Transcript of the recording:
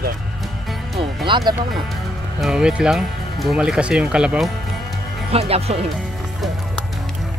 Oh, pangagat pa man. So, wait lang, bumalik kasi yung kalabaw. Japon.